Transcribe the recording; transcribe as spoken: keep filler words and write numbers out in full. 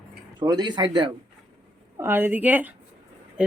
সরো দেখি, সাইড দাও। আর এদিকে।